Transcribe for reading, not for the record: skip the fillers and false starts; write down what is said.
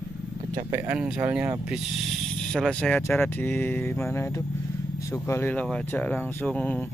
Kecapean soalnya habis selesai acara di mana itu Sukolilo Wajak, langsung